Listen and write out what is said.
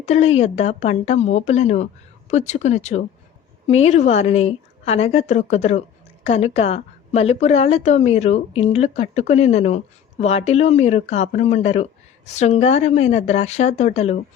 దరిద్రుల యొద్ద పంట మోపులను పుచ్చుకొనుచు మీరు వారిని అనగత్రొక్కుదురు. కనుక మలుపురాళ్లతో మీరు ఇండ్లు కట్టుకొనినను వాటిలో మీరు కాపురముండరు. శృంగారమైన ద్రాక్ష తోటలు.